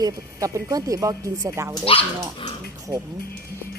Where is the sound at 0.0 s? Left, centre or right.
Right.